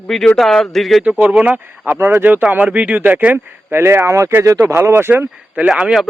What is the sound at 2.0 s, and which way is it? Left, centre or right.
Speech, right.